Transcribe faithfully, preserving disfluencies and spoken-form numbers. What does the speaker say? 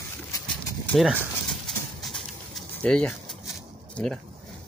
Mira. Ella. Mira.